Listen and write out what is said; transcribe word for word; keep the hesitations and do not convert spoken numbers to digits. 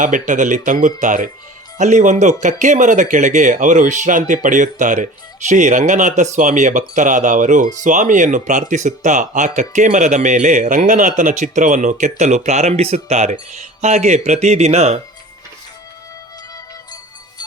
ಬೆಟ್ಟದಲ್ಲಿ ತಂಗುತ್ತಾರೆ. ಅಲ್ಲಿ ಒಂದು ಕಕ್ಕೆ ಮರದ ಕೆಳಗೆ ಅವರು ವಿಶ್ರಾಂತಿ ಪಡೆಯುತ್ತಾರೆ. ಶ್ರೀ ರಂಗನಾಥ ಸ್ವಾಮಿಯ ಭಕ್ತರಾದ ಅವರು ಸ್ವಾಮಿಯನ್ನು ಪ್ರಾರ್ಥಿಸುತ್ತಾ ಆ ಕಕ್ಕೆ ಮರದ ಮೇಲೆ ರಂಗನಾಥನ ಚಿತ್ರವನ್ನು ಕೆತ್ತಲು ಪ್ರಾರಂಭಿಸುತ್ತಾರೆ. ಹಾಗೆ ಪ್ರತಿದಿನ.